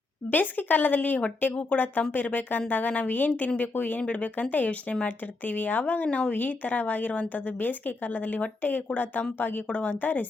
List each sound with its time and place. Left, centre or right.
0.3 s speech: left
5.0 s speech: left
6.1 s speech: left
6.3 s speech: left
9.6 s speech: left